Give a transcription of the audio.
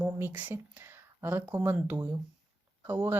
Міксі. Рекомендую. Хаора.